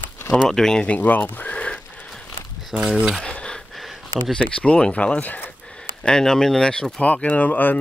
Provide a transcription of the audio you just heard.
I'm not doing anything wrong. So I'm just exploring, fellas. And I'm in the national park and